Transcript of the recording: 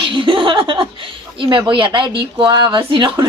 อีแม่บอกอยากได้ดีกว่าว่าสิเนาะ